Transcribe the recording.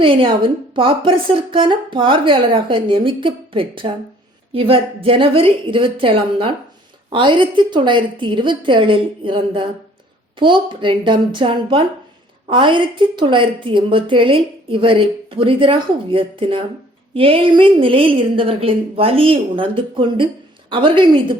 பென்சில்வேனியாவின் பாப்பரசருக்கான பார்வையாளராக நியமிக்கப் பெற்றார். இவர் ஜனவரி 27ஆம் நாள் 1927 இறந்தார். போப் இரண்டாம் ஜான் பால் 1987 இவரை புனிதராக உயர்த்தினார். ஏழ்மை நிலையில் இருந்தவர்களின் வலியை உணர்ந்து கொண்டு அவர்கள் மீது